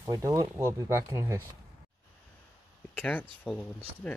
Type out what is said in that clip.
If I don't, we'll be back in the house. The cat's following straight.